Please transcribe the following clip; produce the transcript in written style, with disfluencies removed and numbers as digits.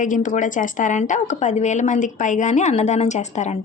ఊరేగింపు కూడా చేస్తారంట. ఒక 10,000 మందికి పైగానే అన్నదానం చేస్తారంట.